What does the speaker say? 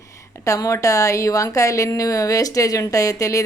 Tomato, ఈ వంకాయలు ఎన్ని వేస్టేజ్ ఉంటాయో తెలియదు.